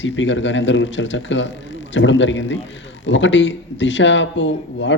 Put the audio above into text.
CP గారు కానీ అందరూ చాలా చక్కగా చెప్పడం జరిగింది. ఒకటి, దిశ యాప్.